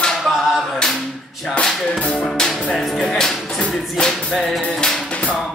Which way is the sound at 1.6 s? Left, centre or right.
Centre.